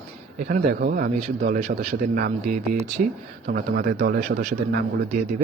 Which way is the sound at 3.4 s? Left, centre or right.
Right.